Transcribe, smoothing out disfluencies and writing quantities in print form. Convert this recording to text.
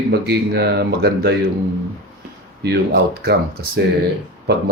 Maging maganda yung outcome kasi pag